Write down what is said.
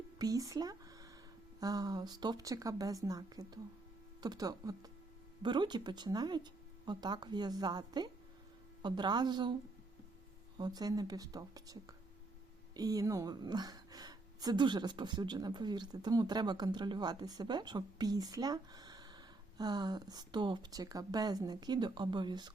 Після стовпчика без накиду. Тобто, от беруть і починають отак в'язати одразу оцей напівстовпчик. І, ну, це дуже розповсюджено, повірте. Тому треба контролювати себе, що після стовпчика без накиду обов'язково.